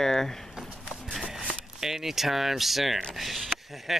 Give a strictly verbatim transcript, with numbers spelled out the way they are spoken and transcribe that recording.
Anytime soon.